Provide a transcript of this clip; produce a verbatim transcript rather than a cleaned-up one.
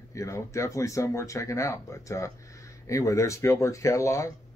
You know, definitely some worth checking out. But uh, anyway, there's Spielberg's catalog.